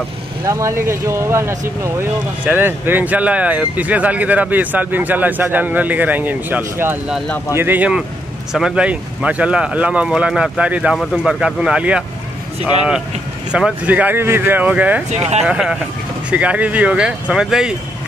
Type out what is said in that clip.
अल्लाह मालिक है, जो होगा नसीब में वही होगा। चलें फिर इंशाल्लाह पिछले साल की तरह भी इस साल भी इंशाल्लाह अच्छा जानवर लेकर आएंगे इंशाल्लाह। ये देखिए समद भाई माशाल्लाह, अल्लामा मौलाना अत्तारी दामतुन बरकातुन आलिया, समद शिकारी भी हो गए, शिकारी भी हो गए समद भाई।